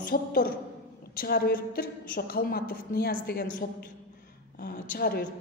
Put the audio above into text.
Соттор чыгарып бериптир, ошо Калматов Нияз деген сот чыгарып бериптир.